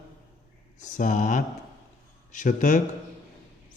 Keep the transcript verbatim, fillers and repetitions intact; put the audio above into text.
सात, शतक.